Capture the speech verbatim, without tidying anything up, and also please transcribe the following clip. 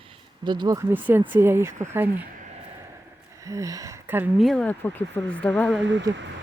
До двох місяців я їх, кохані, е, кормила, поки пороздавала людям.